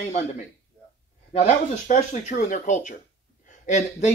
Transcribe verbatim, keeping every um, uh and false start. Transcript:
Unto me. Now that was especially true in their culture. And they